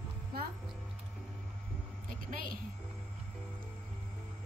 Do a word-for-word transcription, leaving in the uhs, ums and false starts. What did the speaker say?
មកតែក្តី។